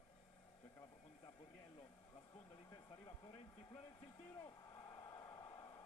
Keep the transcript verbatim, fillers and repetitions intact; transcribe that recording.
Cerca la profondità Borriello, la sponda di testa, arriva Florenzi, Florenzi il tiro!